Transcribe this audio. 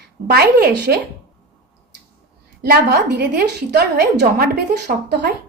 বাইরে এসে লাভা ধীরে ধীরে শীতল হয়ে জমাট বেঁধে শক্ত হয়।